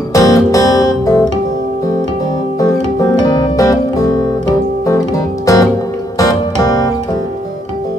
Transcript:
(no speech)